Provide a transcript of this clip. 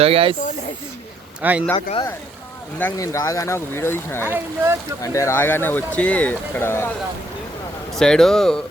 Guys, ఇందాక నేను రాగానే ఒక వీడియో తీసిన. అంటే రాగానే వచ్చి ఇక్కడ సైడు.